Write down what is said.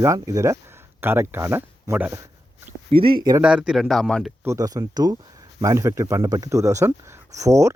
தான் இதில் கரெக்டான மாடல். இது 2002ஆம் ஆண்டு 2002 மேனுஃபேக்சர் பண்ணப்பட்டு 2004.